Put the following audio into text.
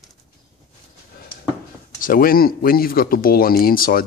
So when you've got the ball on the inside,